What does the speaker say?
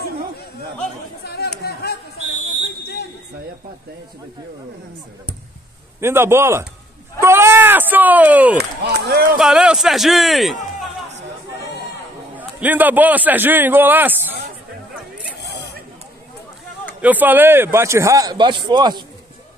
Isso aí é patente daqui, ô Marcelo. Linda bola. Golaço! Valeu, Valeu, Serginho! Linda bola, Serginho, golaço! Eu falei, bate forte.